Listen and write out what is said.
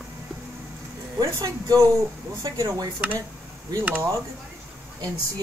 What if I go? What if I get away from it, relog, and see